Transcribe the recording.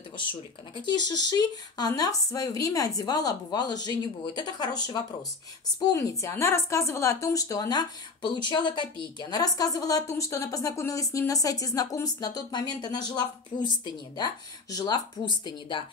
Этого Шурика. На какие шиши она в свое время одевала, обувала Женю Б? Вот это хороший вопрос. Вспомните, она рассказывала о том, что она получала копейки. Она рассказывала о том, что она познакомилась с ним на сайте знакомств. На тот момент она жила в пустыне, да? Жила в пустыне, да.